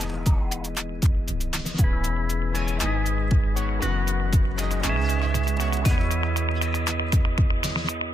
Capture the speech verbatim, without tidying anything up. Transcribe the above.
(no speech)